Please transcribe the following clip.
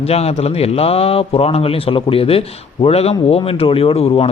பஞ்சாங்கத்துலேருந்து எல்லா புராணங்களையும் சொல்லக்கூடியது உலகம் ஓம் என்ற ஒளியோடு உருவானது.